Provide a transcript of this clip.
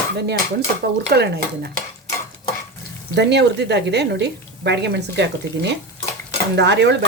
ಧನಿಯಾ ಹಾಕ್ಕೊಂಡು ಸ್ವಲ್ಪ ಹುರ್ಕೊಳ್ಳೋಣ ಇದನ್ನು. ಧನಿಯಾ ಹುರಿದಿದ್ದಾಗಿದೆ ನೋಡಿ. ಬ್ಯಾಡಿಗೆ ಮೆಣಸಿನ್ಕಾಯಿ ಹಾಕೋತಿದ್ದೀನಿ. ಒಂದು 6-7.